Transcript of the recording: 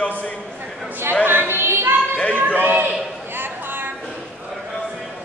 Kelsey. Spread it. There you go. Yeah, Carm.